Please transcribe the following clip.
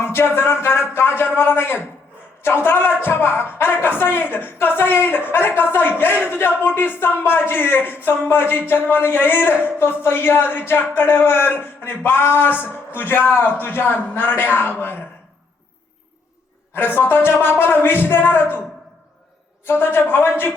आमच्या जनानखान्यात का जन्माला नाही येत? चौथाला छावा. अरे कसा येईल, कसा येईल, अरे कसा येईल तुझ्या पोटी संभाजी? संभाजी जन्माला येईल तो सह्याद्रीच्या कडेवर आणि बास तुझ्या तुझ्या नरड्यावर. अरे स्वतःच्या बापाला विष देणार तू, स्वतःच्या भावांची.